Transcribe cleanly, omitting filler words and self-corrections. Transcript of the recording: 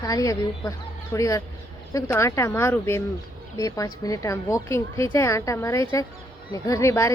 ચાલી આવી ઉપર થોડી વાર. મેં કીધું આંટા મારું 2-5 મિનિટ, આમ વોકિંગ થઈ જાય, આંટા મરાઈ જાય ને ઘરની બહાર.